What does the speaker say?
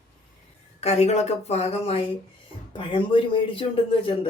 കറികളൊക്കെ പാകമായി. പഴംപൊരി മേടിച്ചുകൊണ്ടെന്ന് വെച്ചിട്ടുണ്ട്.